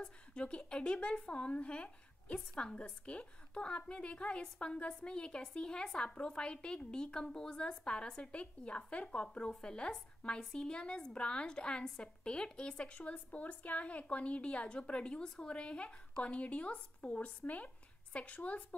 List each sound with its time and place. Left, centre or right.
0.0 s a woman's voice: centre